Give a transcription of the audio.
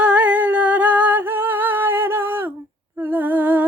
La la la la.